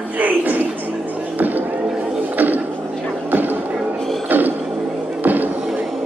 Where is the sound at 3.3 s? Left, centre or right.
Right.